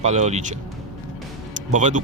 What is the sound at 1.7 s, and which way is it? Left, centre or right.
Speech, centre.